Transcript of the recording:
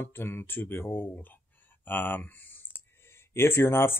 Something to behold. If you're not